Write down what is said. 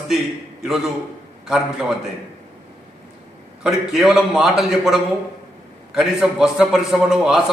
ఈరోజు కార్మికుల మధ్య. కాబట్టి కేవలం మాటలు చెప్పడము, కనీసం వస్త్ర పరిశ్రమను.